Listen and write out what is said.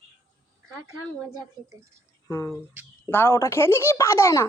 খা খা, মজা খেতে। হুম, দাঁড়া, ওটা খেয়ে নি, কি পা দেয় না।